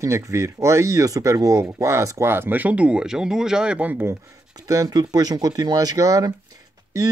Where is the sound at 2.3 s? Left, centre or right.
Right.